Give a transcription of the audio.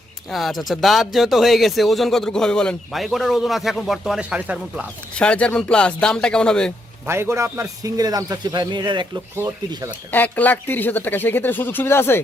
আচ্ছা আচ্ছা, দাঁত যেহেতু হয়ে গেছে, ওজন কতটুকু হবে বলেন? ভাই গোড়ার ওজন আছে এখন বর্তমানে 4.5 মণ প্লাস। 4.5 মণ প্লাস। দামটা কেমন হবে? ভাই গোড়া আপনার সিঙ্গেলের দাম চাচ্ছি ভাই মেয়েটার 1,30,000 টাকা। 1,30,000 টাকা। সেক্ষেত্রে সুযোগ সুবিধা আছে?